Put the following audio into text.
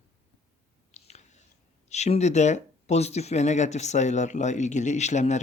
Şimdi de pozitif ve negatif sayılarla ilgili işlemler.